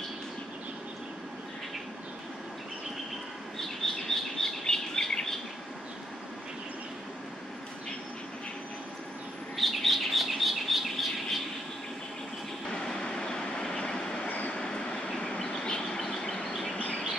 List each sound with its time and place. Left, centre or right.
3.5 s bird: centre
9.6 s bird: centre
12.6 s train: centre
14.2 s train: left
14.5 s vehicle: centre